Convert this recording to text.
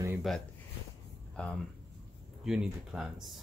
But you need the plants.